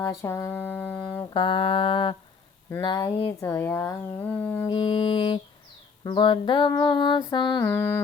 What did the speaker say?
शंका नाही जयांगी बद्ध मोह.